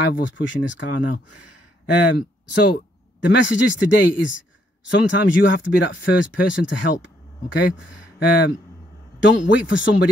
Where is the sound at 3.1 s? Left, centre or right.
Left.